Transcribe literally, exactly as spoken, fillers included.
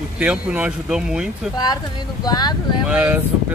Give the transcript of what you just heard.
O tempo não ajudou muito. Claro, também nublado, né? Mas, mas o